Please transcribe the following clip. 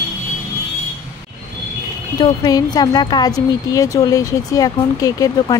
তো ফ্রেন্ডস, আমরা কাজ মিটিয়ে চলে এসেছি এখন কেকের দোকানে।